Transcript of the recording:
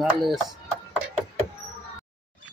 Finales.